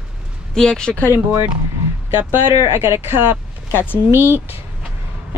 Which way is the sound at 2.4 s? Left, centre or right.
Right.